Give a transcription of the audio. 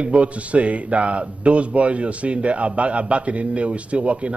Bold to say that those boys you're seeing there are back in Nnewi, still working.